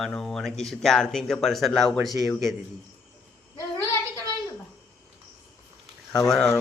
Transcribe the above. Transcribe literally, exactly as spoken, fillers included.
અને કીધું કે આરતી કે પરસાદ લાવવું પડશે એવું કહેતી હતી. ખબર.